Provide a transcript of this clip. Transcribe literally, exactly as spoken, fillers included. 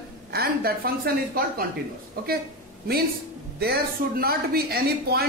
and that function is called continuous. Okay, means there should not be any point.